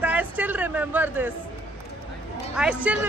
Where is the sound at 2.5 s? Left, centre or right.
Centre.